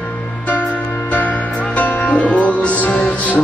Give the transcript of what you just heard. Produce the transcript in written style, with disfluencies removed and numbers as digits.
It was a sad.